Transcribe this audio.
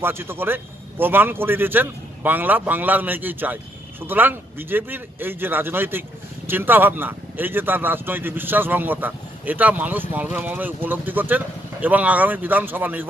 নির্বাচিত করে প্রমাণ করে দিয়েছেন বাংলা বাংলার মেয়েকেই চাই। সুতরাং বিজেপির এই যে রাজনৈতিক চিন্তাভাবনা, এই যে তার রাজনৈতিক বিশ্বাসভঙ্গতা, এটা মানুষ মর্মে মর্মে উপলব্ধি করছেন এবং আগামী বিধানসভা নির্বাচন।